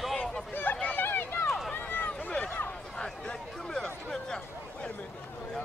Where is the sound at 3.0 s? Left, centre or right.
Centre.